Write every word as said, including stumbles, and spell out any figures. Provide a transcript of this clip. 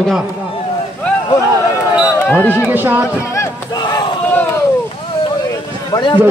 होगा। और इसी के साथ।